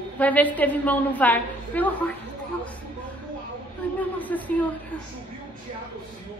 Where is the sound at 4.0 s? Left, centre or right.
Centre.